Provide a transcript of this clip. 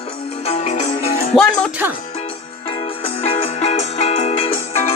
One more time.